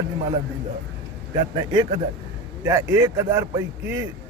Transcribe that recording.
मला दिलं, त्यातनं 1000, त्या 1000 पैकी.